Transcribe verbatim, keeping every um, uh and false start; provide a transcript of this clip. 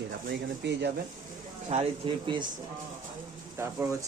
আপনি এখানে পেয়ে যাবেন শাড়ি, থ্রি পিস, তারপর হচ্ছে।